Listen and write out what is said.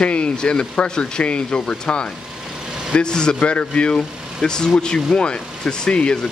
Change and the pressure change over time. This is a better view. This is what you want to see as a